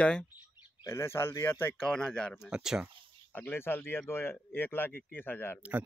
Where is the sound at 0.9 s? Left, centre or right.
Left.